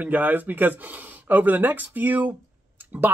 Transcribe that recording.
Guys, because over the next few